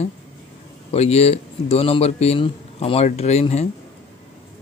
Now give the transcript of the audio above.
और ये 2 number pin हमारा ड्रेन है।